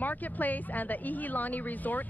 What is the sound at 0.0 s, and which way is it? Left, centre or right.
Speech, left.